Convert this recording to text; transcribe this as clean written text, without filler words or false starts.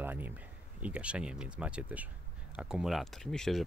i gaszeniem, więc macie też akumulator. Myślę, że